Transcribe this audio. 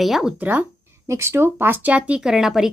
Uttara. Next ಪಾಶ್ಚಾತ್ಯೀಕರಣ.